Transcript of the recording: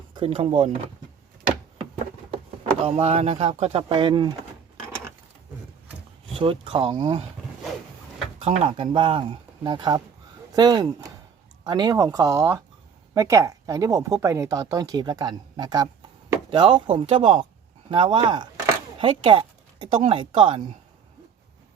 ขึ้นข้างบน ต่อมานะครับก็จะเป็น ชุดของ ข้างหลังกันบ้างนะครับ ซึ่ง อันนี้ผมขอไม่แกะอย่างที่ผมพูดไปในตอนต้นคลิปแล้วกันนะครับ เดี๋ยวผมจะบอกนะว่า ให้แกะตรงไหนก่อน